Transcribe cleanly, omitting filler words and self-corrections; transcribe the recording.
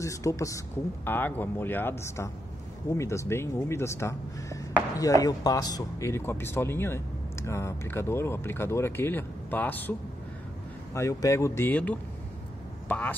Estopas com água molhadas, tá? Úmidas, bem úmidas, tá? E aí eu passo ele com a pistolinha, né? O aplicador aquele, passo. Aí eu pego o dedo, passo.